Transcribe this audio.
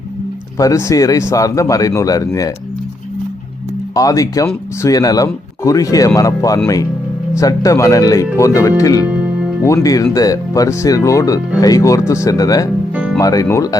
பரிசேயரை சார்ந்த மறைநூல் அறிஞர். ஆதிக்கம், சுயநலம், குறுகிய மனப்பான்மை, சட்ட மனநிலை போன்றவற்றில் ஊன்றியிருந்த பரிசேயர்களோடு கைகோர்த்து சென்றன மறைநூல்.